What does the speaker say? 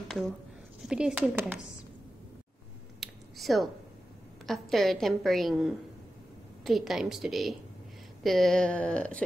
Tu. Tapi dia still keras. So, after tempering three times today, so.